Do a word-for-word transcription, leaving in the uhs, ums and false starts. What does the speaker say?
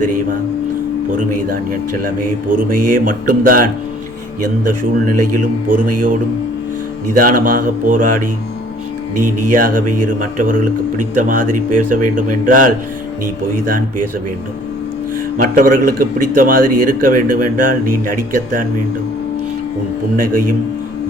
தெரியுமா? பொறுமைதான் என் செல்லமே, பொறுமையே மட்டும்தான். எந்த சூழ்நிலையிலும் பொறுமையோடும் நிதானமாக போராடி நீ நீயாகவே இரு. மற்றவர்களுக்கு பிடித்த மாதிரி பேச வேண்டும் என்றால் நீ பொய்தான் பேச வேண்டும். மற்றவர்களுக்கு பிடித்த மாதிரி இருக்க வேண்டும் என்றால் நீ நடிக்கத்தான் வேண்டும். உன் புன்னகையும்.